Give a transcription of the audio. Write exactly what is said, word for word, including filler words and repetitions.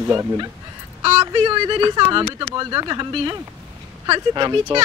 शामिल। आप भी हो इधर ही सामने। अभी तो बोल दो कि हम भी हैं। हर्षित के पीछे।